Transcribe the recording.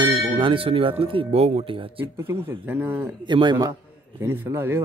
નાની સૂની વાત નથી, બહુ મોટી વાત છે. પછી શું છે, જેને એમાં જેની સલાહ લેવા.